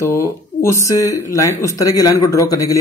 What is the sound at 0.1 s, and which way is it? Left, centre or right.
Speech, centre.